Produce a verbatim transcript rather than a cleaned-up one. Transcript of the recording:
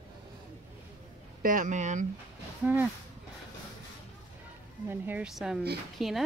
Batman. And then here's some peanuts.